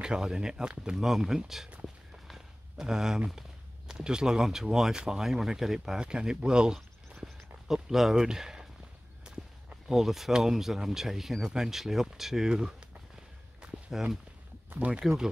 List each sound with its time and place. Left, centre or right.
0.0 s speech: centre
2.3 s a sound: centre
3.3 s speech: centre
13.6 s walk: centre
14.8 s speech: right